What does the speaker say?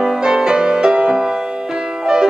(no speech)